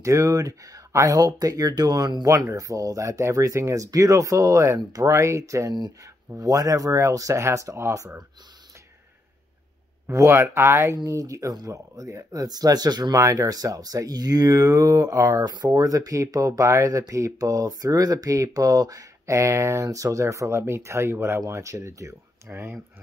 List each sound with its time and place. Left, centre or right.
0.0 s speech: right
2.2 s speech: right
10.0 s speech: right
11.1 s speech: right
13.1 s speech: right